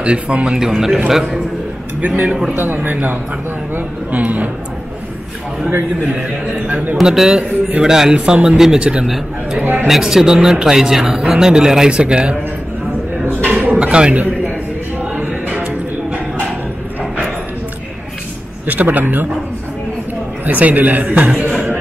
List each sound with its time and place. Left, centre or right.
0.0 s speech: right
0.6 s speech: centre
2.0 s a man's voice: right
7.0 s speech: centre
9.8 s speech: centre
13.2 s a sound: right
15.1 s music: right
18.7 s speech: right
20.4 s speech: right
21.5 s music: centre